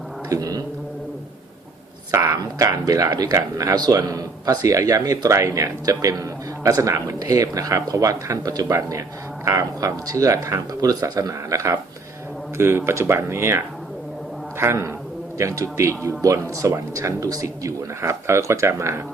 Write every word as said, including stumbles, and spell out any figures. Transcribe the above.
ถึง สามการเวลาด้วยกันนะครับ ส่วนพระศรีอริยเมตไตรเนี่ยจะเป็นลักษณะเหมือนเทพนะครับ เพราะว่าท่านปัจจุบันเนี่ยตามความเชื่อทางพระพุทธศาสนานะครับ คือปัจจุบันนี้ ท่านยังจุติอยู่บนสวรรค์ชั้นดุสิตอยู่นะครับแล้วก็จะมา